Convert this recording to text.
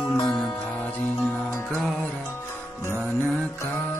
मन भारी नगर मनका।